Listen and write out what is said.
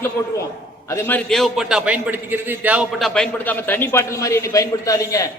போட்டுருவோம். அதே மாதிரி தேவைப்பட்டா பயன்படுத்திக்கிறது, தேவைப்பட்டா பயன்படுத்தாம தண்ணி பாட்டில் மாதிரி என்னை பயன்படுத்தாதீங்க.